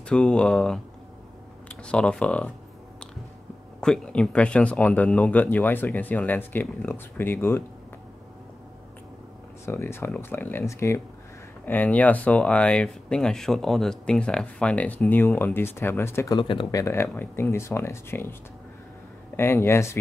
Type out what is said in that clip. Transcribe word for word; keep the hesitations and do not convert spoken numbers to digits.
Two uh, sort of uh, quick impressions on the Nougat U I. So you can see on landscape it looks pretty good. So this is how it looks like landscape. And yeah, so I think I showed all the things that I find that is new on this tablet. Let's take a look at the weather app. I think this one has changed. And yes, we